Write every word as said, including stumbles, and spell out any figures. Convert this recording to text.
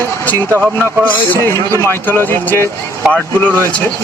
চিন্তা ভাবনা করা হয়েছে হিন্দু মাইথোলজির যে পার্টগুলো রয়েছে।